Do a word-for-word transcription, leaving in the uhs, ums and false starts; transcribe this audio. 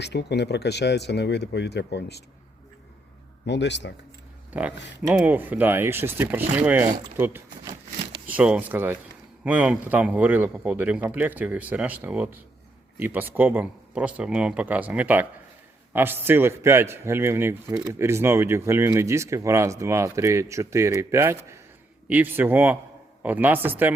Штуку не прокачається, не вийде повітря повністю. Ну, десь так. Так, ну да, і шестипоршневые тут, що вам сказати? Ми вам там говорили по поводу ремкомплектів і все решта, от, і по скобам. Просто ми вам показуємо. І так, аж цілих п'ять гальмівних різновидів гальмівних дисків. Раз, два, три, чотири, п'ять. І всього одна система.